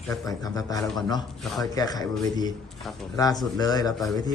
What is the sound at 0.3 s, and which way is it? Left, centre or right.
Speech, centre.